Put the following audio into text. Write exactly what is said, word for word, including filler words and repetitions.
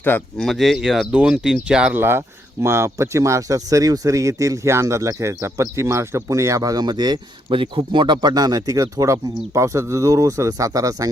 म्हणजे या दोन तीन चारला म पश्चिम महाराष्ट्रात सरीव सरी येतील हे अंदाज लक्षात यायचा. पश्चिम महाराष्ट्र, पुणे या भागामध्ये म्हणजे खूप मोठा पडणार नाही. तिकडे थोडा पावसाचा जोर ओसर सातारा, सांगली.